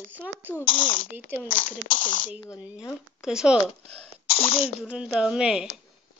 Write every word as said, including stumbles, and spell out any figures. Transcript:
Smart moving이 안 되기 때문에 그래픽이 안 되거든요. 그래서 D를 누른 다음에.